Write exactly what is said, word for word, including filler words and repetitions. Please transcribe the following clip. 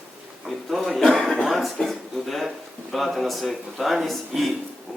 Від того, як громадськість буде брати на себе відповідальність і.